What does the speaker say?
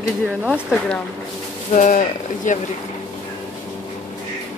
Или 90 грамм за еврик.